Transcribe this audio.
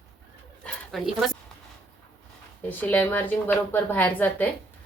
आणि इथं हे शिलाई मार्जिन बरोबर बाहेर जाते.